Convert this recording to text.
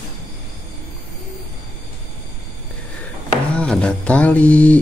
Wah, ada tali.